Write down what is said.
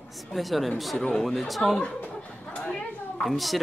Special MC로 오늘 처음 MC를.